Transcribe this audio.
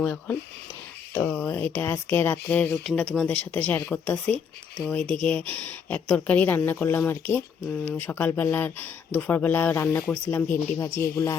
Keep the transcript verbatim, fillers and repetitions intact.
এখন। তো এটা আজকে রাত্রের রুটিনটা তোমাদের সাথে শেয়ার করতেছি। তো এইদিকে এক তরকারি রান্না করলাম আর কি। সকালবেলার দুপুরবেলা রান্না করছিলাম ভেন্ডি ভাজি, এগুলো।